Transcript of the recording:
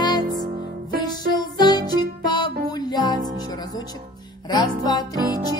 Вышел зайчик погулять. Еще разочек. Раз, два, три, четыре.